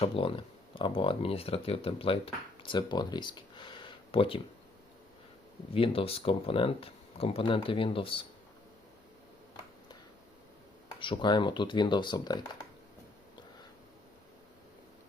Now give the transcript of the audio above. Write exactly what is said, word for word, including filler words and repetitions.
Шаблони або Administrative Template, це по-англійськи. Потім Windows Component, компоненти Windows. Шукаємо тут Windows Update.